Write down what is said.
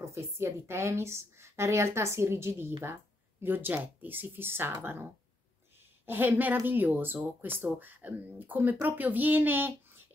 Profezia di Themis, la realtà si irrigidiva, gli oggetti si fissavano. È meraviglioso questo, come proprio viene.